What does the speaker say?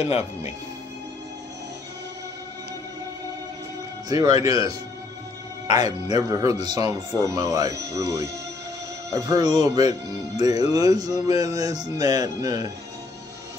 Enough of me. See where I do this. I have never heard the song before in my life, really. I've heard a little bit, and a little bit of this and that. And